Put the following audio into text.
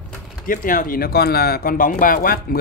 Tiếp theo thì nó còn là con bóng 3W.